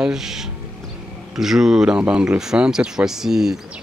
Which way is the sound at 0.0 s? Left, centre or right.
Centre.